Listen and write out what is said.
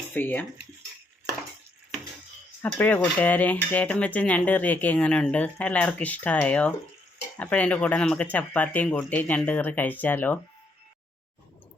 ചെയ്യാം. അപ്പോഴേ കൂട്ടുകാരെ, ചേട്ടൻ വെച്ച ഞണ്ട് കറിയൊക്കെ എങ്ങനെയുണ്ട്? എല്ലാവർക്കും ഇഷ്ടമായോ? അപ്പോഴതിന്റെ കൂടെ നമുക്ക് ചപ്പാത്തിയും കൂട്ടി ഞണ്ട് കറി കഴിച്ചാലോ?